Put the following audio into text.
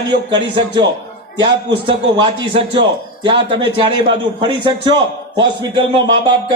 યોગ કરી શકશો, ત્યાં પુસ્તકો વાંચી શકશો, ત્યાં તમે ચારે બાજુ ફરી શકશો. હોસ્પિટલમાં મા બાપ.